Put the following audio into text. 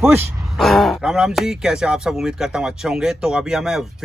Push. Ram Ram ji, कैसे आप सब? उम्मीद करता हूँ अच्छे होंगे। तो अभी हमें।